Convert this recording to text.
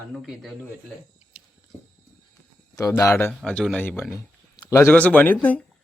આનું કીધેલું એટલે. તો દાળ હજુ નહીં બની. એટલે હજુ કશું બન્યું જ નહીં.